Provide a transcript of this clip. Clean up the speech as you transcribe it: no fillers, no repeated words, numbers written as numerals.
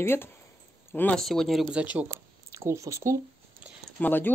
Привет! У нас сегодня рюкзачок Cool for School. Молодежь.